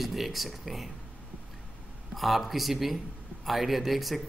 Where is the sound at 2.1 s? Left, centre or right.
Centre.